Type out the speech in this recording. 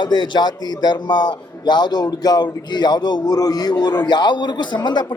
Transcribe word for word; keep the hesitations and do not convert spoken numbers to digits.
ಯಾವುದೇ ಜಾತಿ, ಧರ್ಮ, ಯಾವುದೋ ಹುಡುಗ ಹುಡುಗಿ, ಯಾವುದೋ ಊರು, ಈ ಊರು, ಯಾವ ಊರಿಗೂ ಸಂಬಂಧಪಟ್ಟ.